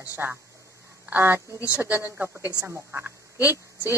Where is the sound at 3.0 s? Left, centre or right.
Right.